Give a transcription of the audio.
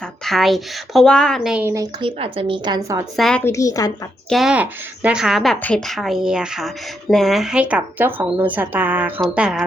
าไทย เพราะว่าในคลิปอาจจะมีการสอดแทรกวิธีการปรับแก้นะคะ แบบไทยๆอะค่ะนะให้กับเจ้าของดวงชะตาของแต่ละ